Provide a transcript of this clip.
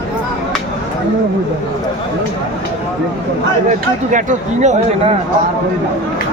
তুই তো কিনে হয়েছে না।